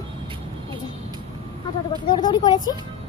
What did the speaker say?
এই যে হাঁটাহাঁটি করছি, দৌড়াদৌড়ি করেছি।